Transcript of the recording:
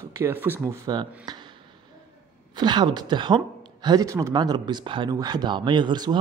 في اسمه في الحوض تاعهم. هذه تنوض مع ربي سبحانه وحدها، ما يغرسوها.